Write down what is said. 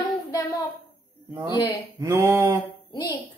Move them up. No. Yeah. No. Nick.